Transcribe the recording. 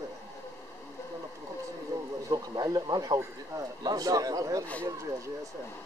Donc مع الحوض. لا، غير ديال جهة سهلة.